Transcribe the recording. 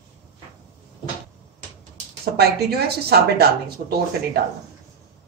Spaghetti जो है इसे साबित डालनी, इसको तोड़ कर नहीं डालना।